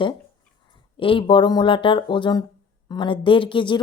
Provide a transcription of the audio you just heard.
এই বড় মূলাটার ওজন মানে 1.5 কেজির।